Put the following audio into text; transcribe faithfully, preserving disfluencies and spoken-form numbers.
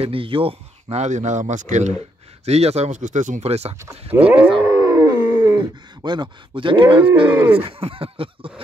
Ni yo, nadie, nada más que él. Sí, ya sabemos que usted es un fresa. Bueno, pues ya aquí me despido.